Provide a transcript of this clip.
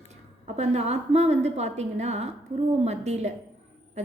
அப்போ அந்த ஆத்மா வந்து பார்த்திங்கன்னா புருவ மத்தியில்.